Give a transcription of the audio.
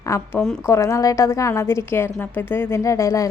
അപ്പം കുറേ നാളായിട്ട് അത് കാണാതിരിക്കുകയായിരുന്നു. അപ്പോൾ ഇത് ഇതിന്റെ ഇടയിലായിരുന്നു.